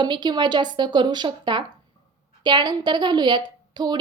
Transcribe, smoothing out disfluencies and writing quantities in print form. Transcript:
कमी किंवा जास्त करू शकता. त्यानंतर घालूयात थोडी.